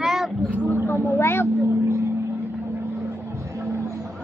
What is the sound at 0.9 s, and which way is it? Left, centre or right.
Speech, left.